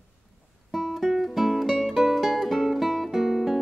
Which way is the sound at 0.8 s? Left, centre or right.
Centre.